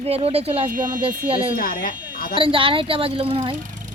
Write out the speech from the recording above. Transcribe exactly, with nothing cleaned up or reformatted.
রোডে চলে আসবে আমাদের শিয়ালে। যে আড়াইটা বাজলো মনে হয়।